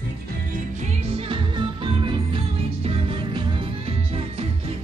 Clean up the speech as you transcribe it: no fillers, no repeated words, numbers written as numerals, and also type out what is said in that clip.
Medication, I worry so each time I go. Try to keep.